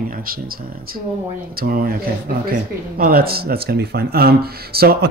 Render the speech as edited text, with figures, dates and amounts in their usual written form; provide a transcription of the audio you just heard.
Actually in Sundance? Tomorrow morning. Tomorrow morning, okay. Yes, the first screening. Oh, that's gonna be fun. So.